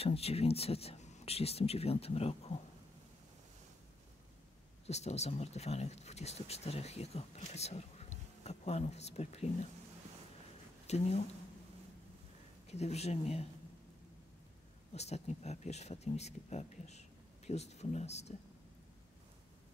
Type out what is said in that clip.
1939 roku zostało zamordowanych 24 jego profesorów, kapłanów z Pelplina. W dniu, kiedy w Rzymie ostatni papież, fatimski papież Pius XII.